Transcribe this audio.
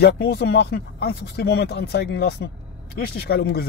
Diagnose machen, Anzugsdrehmoment anzeigen lassen. Richtig geil umgesetzt.